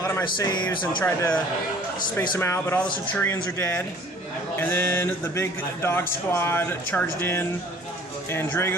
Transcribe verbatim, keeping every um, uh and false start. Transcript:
Lot of my saves and tried to space them out, but all the Centurions are dead. And then the big dog squad charged in, and Drago.